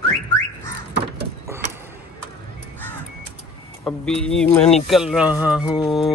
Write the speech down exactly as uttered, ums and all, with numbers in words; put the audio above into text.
अभी मैं निकल रहा हूँ।